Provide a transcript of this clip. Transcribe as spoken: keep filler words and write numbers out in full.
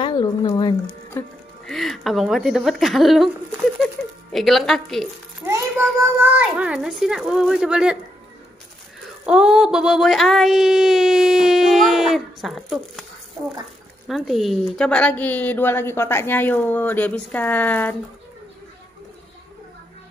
Kalung namanya. Abang Fatih dapat kalung. Ya gelang kaki. Mana sih nak Boboiboy, coba lihat. Oh, Boboiboy air. Satu. Buka. Nanti coba lagi, dua lagi kotaknya, ayo dihabiskan.